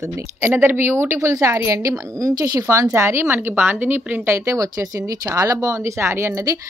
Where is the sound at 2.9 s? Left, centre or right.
Right.